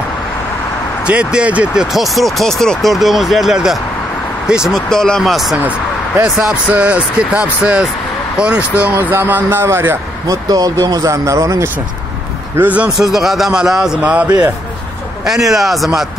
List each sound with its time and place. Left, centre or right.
1.0 s speech: centre
2.1 s speech: centre
4.7 s speech: centre
5.7 s a sound: centre
6.7 s speech: centre
8.9 s speech: right
10.2 s speech: right
12.5 s speech: right
12.9 s speech: centre
14.0 s speech: centre
15.2 s speech: centre